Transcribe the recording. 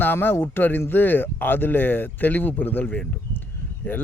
நாம் உற்றறிந்து அதில் தெளிவு பெறுதல் வேண்டும்.